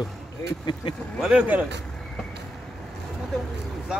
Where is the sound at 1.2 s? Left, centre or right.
Centre.